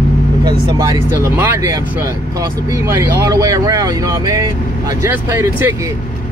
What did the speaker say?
Because of somebody stealing my damn truck. Costing me money all the way around, you know what I mean? I just paid a ticket.